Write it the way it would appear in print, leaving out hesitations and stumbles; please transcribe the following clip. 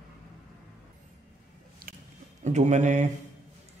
जो मैंने।